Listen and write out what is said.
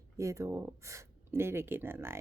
얘도 내리기는.